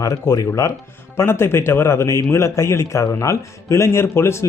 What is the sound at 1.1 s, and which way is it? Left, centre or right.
Speech, left.